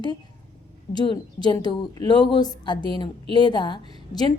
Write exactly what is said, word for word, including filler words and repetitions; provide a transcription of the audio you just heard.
అంటే జూ జంతువు, లోగోస్ అధ్యయనం లేదా జంతు.